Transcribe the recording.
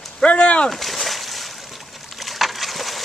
Bear down!